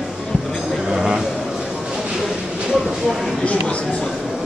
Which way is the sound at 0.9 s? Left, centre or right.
Centre.